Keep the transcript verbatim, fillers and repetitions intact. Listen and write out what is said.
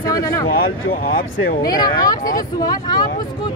है ना। सवाल जो आपसे हो रहा है, मेरा आपसे जो सवाल, आप उसको।